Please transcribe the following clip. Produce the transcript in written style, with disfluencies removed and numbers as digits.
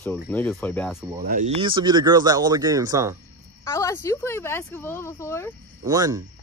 Shows niggas play basketball. That you used to be the girls at all the games, huh? I watched you play basketball before. When?